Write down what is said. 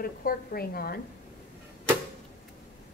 Put a cork ring on.